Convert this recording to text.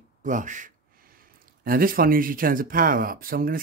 brush. Now this one usually turns the power up, so I'm going to